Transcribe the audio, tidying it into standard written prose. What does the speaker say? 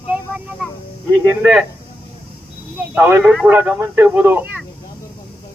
ಈ ಹಿಂದೆ ತಾವೆಲ್ಲರೂ ಕೂಡ ಗಮನಿಸಿರ್ಬೋದು.